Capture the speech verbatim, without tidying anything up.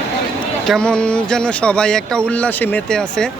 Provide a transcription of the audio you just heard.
কেমন যেন সবাই একটা উল্লাসে মেতে আছে।